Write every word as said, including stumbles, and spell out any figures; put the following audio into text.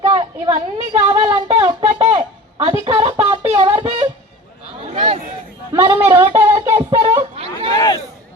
ఇవన్నీ కావాలంటే ఒక్కటే అధికార పార్టీ ఎవరిది? మరి మీరు ఓటు ఎవరికి వేస్తారు?